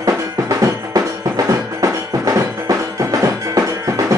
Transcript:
(no speech)